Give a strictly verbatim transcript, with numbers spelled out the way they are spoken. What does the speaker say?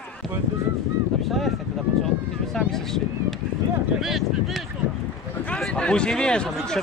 No przestań, to na początku tośmy sami se szyli. A później wiesz, no, trzeba.